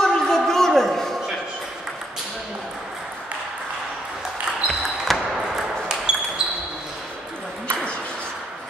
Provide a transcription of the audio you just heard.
Zabiorę. 6.